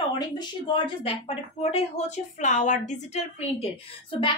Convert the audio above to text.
অনেক বেশি gorgeous. Back পার্টে পুরোটাই হচ্ছে flower digital printed. So back